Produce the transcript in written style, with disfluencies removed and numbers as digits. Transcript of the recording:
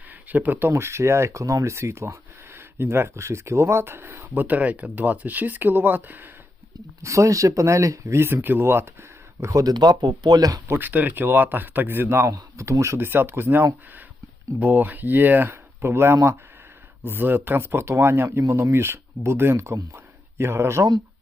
Ще при тому, що я економлю світло. Інвертор 6 кВт, батарейка 26 кВт, сонячні панелі 8 кВт. Виходить два по поля по 4 кВт, так з'єднав, тому що десятку зняв, бо є проблема з транспортуванням іменно між будинком і гаражом.